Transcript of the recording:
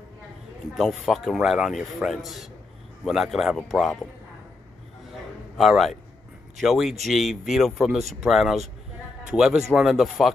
And don't fucking rat on your friends. We're not going to have a problem. All right. Joey G, Vito from The Sopranos. To whoever's running the fucking